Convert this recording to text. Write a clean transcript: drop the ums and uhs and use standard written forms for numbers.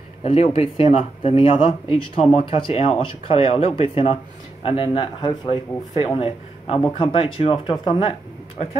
A little bit thinner than the other. Each time I cut it out, I should cut it out a little bit thinner, and then that hopefully will fit on there. And we'll come back to you after I've done that. Okay.